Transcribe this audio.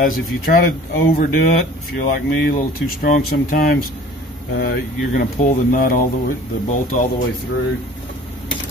If you try to overdo it, if you're like me, a little too strong sometimes, you're going to pull the nut all the way, the bolt all the way through.